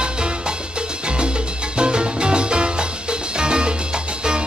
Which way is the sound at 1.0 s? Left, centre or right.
Right.